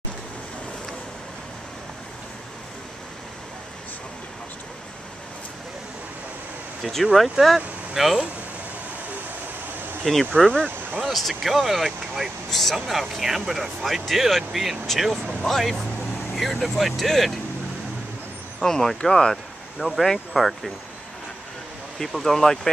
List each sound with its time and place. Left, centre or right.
6.8 s speech: centre
10.3 s speech: centre
11.1 s speech: centre
18.6 s speech: centre
20.0 s speech: centre
21.9 s speech: centre